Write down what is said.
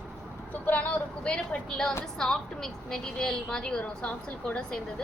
சூப்பரான ஒரு குபேரப்பட்டில் வந்து soft mix material மாதிரி வரும். சாஃப்ட் சில்கோட சேர்ந்தது.